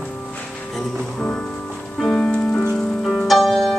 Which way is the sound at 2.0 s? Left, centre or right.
Centre.